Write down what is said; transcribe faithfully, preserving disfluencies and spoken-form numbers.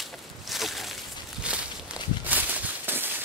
Okay.